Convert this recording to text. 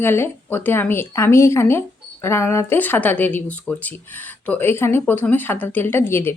গেলে ওতে আমি এখানে রান্নাতে সাদা তেল ইউজ করছি। তো এখানে প্রথমে সাদা তেলটা দিয়ে দেব।